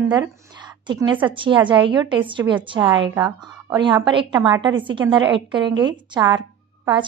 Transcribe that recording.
अंदर थिकनेस अच्छी आ जाएगी और टेस्ट भी अच्छा आएगा। और यहाँ पर एक टमाटर इसी के अंदर ऐड करेंगे, 4-5।